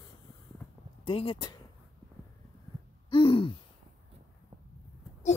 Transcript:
Dang it.